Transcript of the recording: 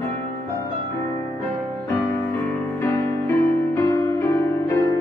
(no speech)